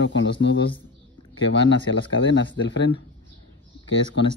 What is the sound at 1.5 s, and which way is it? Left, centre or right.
Speech, left.